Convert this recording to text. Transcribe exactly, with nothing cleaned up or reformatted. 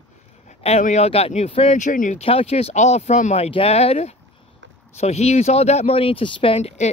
And we all got new furniture, new couches, all from my dad. So he used all that money to spend it.